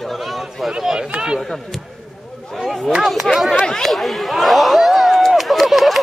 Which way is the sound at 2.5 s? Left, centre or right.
Centre.